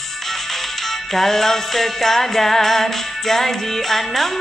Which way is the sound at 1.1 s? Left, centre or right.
Centre.